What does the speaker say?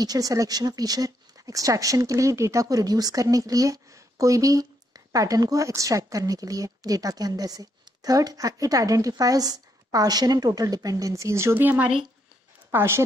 Feature selection और feature extraction के लिए, डेटा को रिड्यूस करने के लिए, कोई भी पैटर्न को एक्सट्रैक्ट करने के लिए डेटा के अंदर से। Third, it identifies partial and total dependencies. जो भी हमारी पार्शियल